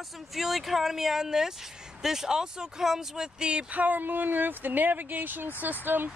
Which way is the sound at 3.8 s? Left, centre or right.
Right.